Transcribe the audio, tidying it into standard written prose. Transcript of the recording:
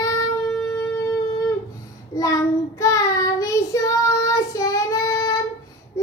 Lanka విశోషణం.